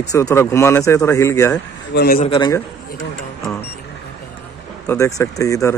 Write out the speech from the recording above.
थोड़ा घुमाने से थोड़ा हिल गया है, एक बार मेजर करेंगे। हाँ तो देख सकते हैं इधर।